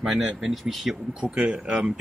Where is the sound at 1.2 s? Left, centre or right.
Right.